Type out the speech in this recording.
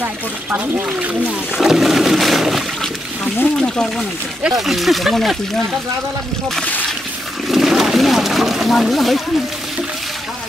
আমি মনে করবো না, মনে।